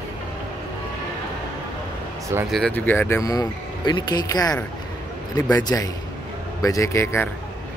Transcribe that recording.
Selanjutnya juga ada ini Kei-car. Ini bajai. Bajai Kei-car.